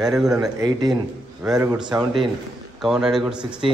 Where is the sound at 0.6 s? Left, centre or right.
Centre.